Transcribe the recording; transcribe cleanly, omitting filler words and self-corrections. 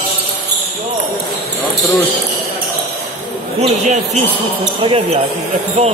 No, truś. Kurde, wziąłem film, tragedia, jaki wolny.